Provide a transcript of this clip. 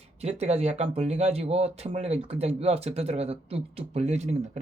지렛대 가지고 약간 벌려가지고 틈을 내가지고 그냥 유압 섭혀 들어가서 뚝뚝 벌려지는 겁니다.